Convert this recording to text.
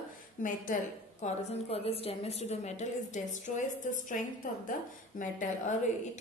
metal. Corrosion causes damage to the metal. It destroys the strength of the metal, or it